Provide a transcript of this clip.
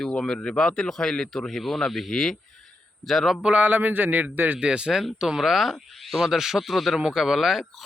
ওয়া মির রিবাতিল খাইলি তুরহিবুনা বিহি, যা রব্বুল আলামিন যে নির্দেশ দিয়েছেন, তোমরা তোমাদের শত্রুদের মোকাবেলায়।